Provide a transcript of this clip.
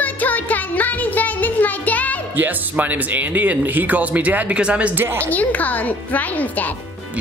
Toy Time. My name's Ryan, this is my dad. Yes, my name is Andy, and he calls me Dad because I'm his dad. And you can call him Ryan's dad.